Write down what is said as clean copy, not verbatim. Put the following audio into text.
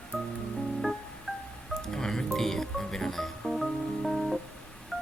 ทำไมไม่ตีอ่ะ มันเป็นอะไรอะ